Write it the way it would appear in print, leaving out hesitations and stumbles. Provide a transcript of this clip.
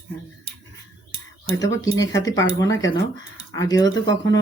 হয়তো বা কিনে খেতে পারবো না কেন, আগেও তো কখনো।